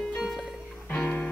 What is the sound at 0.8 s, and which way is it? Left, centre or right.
Music, left.